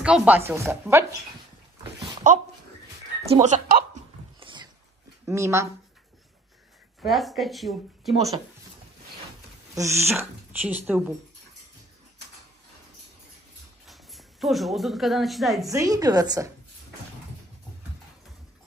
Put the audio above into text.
Колбасился. Бач. Оп. Тимоша, оп. Мимо. Проскочил. Тимоша. Жих. Через трубу. Тоже вот он когда начинает заигрываться.